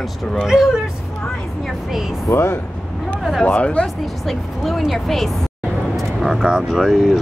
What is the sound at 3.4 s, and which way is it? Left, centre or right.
Speech, left.